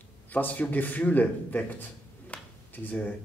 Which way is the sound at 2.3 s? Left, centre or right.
Left.